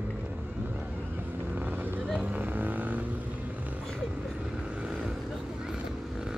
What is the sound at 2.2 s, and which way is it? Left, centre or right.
Vehicle, right.